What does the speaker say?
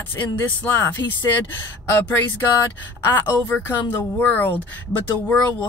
In this life. He said, praise God, I overcome the world, but the world will